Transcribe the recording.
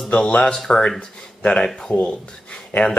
The last card that I pulled, and